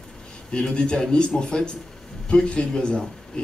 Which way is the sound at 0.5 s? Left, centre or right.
Left.